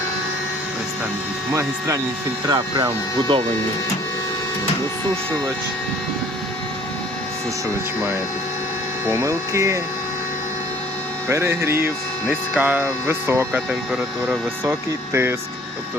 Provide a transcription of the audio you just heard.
Ось там йдуть магістральні фільтра, прямо вбудовані в осушувач. Осушувач має тут помилки, перегрів, низька, висока температура, високий тиск. Тобто